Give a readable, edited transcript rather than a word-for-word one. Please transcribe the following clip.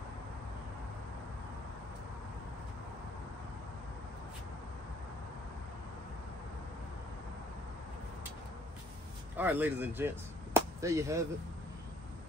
All right, ladies and gents, there you have it.